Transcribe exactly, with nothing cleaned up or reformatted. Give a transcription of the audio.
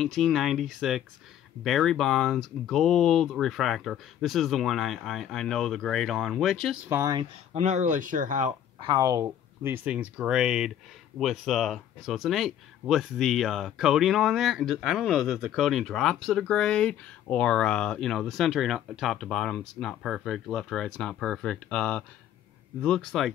nineteen ninety-six Barry Bonds Gold Refractor. This is the one I, I, I know the grade on, which is fine. I'm not really sure how, how these things grade with, uh, so it's an eight, with the uh, coating on there. And I don't know that the coating drops at a grade or, uh, you know, the centering top to bottom's not perfect, left to right's not perfect. Uh, it looks like